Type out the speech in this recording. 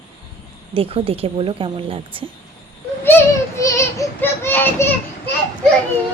দেখো, দেখে বলো কেমন লাগছে।